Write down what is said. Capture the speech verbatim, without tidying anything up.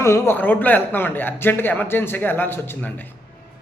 ఒక రోడ్లో వెళ్తున్నామండి, అర్జెంటుగా ఎమర్జెన్సీగా వెళ్ళాల్సి వచ్చిందండి.